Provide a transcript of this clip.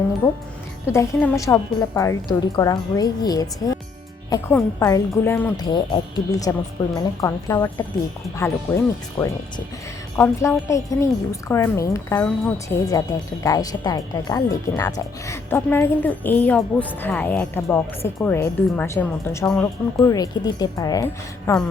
নিব। তো দেখেন আমার সবগুলো পার্ল তৈরি করা হয়ে গিয়েছে। এখন পার্লগুলোর মধ্যে 1 টেবিল চামচ পরিমাণে কর্নফ্লাওয়ারটা দিয়ে খুব ভালো করে মিক্স করে নিচ্ছি। কর্নফ্লাওয়ারটা এখানে ইউজ করার মেইন কারণ হচ্ছে যাতে একটা গায়ের সাথে আরেকটা গা লেগে না যায়। তো আপনারা কিন্তু এই অবস্থায় একটা বক্সে করে 2 মাসের মতন সংরক্ষণ করে রেখে দিতে পারেন। নর্মাল।